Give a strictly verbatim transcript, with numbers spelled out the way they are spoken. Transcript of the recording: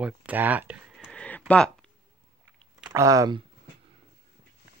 With that. But, um,